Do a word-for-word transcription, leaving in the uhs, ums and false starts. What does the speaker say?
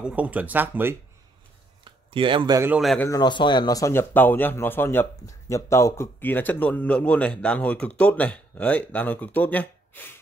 Cũng không chuẩn xác mấy. Thì em về cái lô này, cái lò xo này nó so nhập tàu nhá, nó so nhập nhập tàu cực kỳ là chất lượng lượng luôn này, đàn hồi cực tốt này. Đấy, đàn hồi cực tốt nhé.